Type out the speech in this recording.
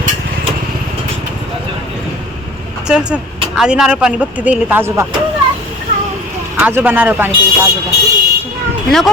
चल चल, आधी नारळ पाणी बघते दिले आजोबा. आजोबा नारळ पाणी दिले आजोबा. नको.